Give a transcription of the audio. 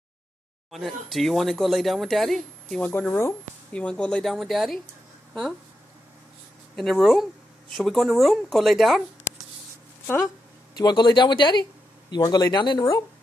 Do you want to go lay down with Daddy? You want to go in the room? You want to go lay down with Daddy? Huh? In the room? Should we go in the room? Go lay down? Huh? Do you want to go lay down with Daddy? You want to go lay down in the room?